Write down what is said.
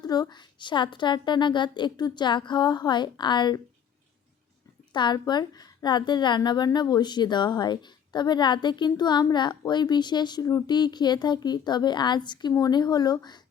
7টা 8টা নাগাদ একটু চা খাওয়া হয়, আর তারপর রাতের রান্নাবান্না বসিয়ে দেওয়া হয়। তবে রাতে কিন্তু আমরা ওই বিশেষ রুটিই খেয়ে থাকি। তবে আজ কি মনে হলো।